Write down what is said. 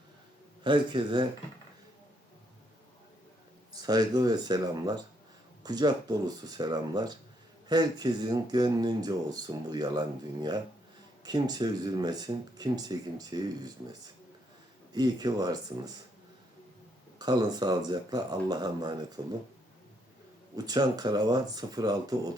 Herkese saygı ve selamlar. Kucak dolusu selamlar. Herkesin gönlünce olsun bu yalan dünya. Kimse üzülmesin, kimse kimseyi üzmesin. İyi ki varsınız. Kalın sağlıcakla, Allah'a emanet olun. Uçan Karavan 06.